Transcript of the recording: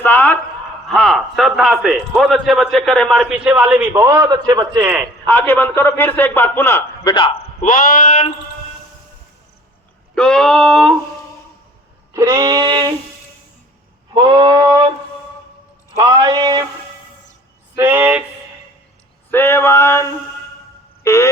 साथ, हाँ, श्रद्धा से। बहुत अच्छे बच्चे करें, हमारे पीछे वाले भी बहुत अच्छे बच्चे हैं। आंखें बंद करो, फिर से एक बार पुनः बेटा, 1 2 3 4 5 6 7।